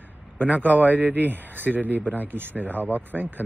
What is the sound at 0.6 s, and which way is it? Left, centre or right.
Speech, right.